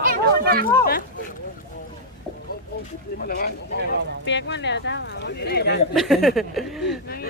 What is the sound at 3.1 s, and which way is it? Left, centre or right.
Speech, left.